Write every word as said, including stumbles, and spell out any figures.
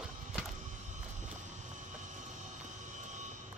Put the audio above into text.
(no speech)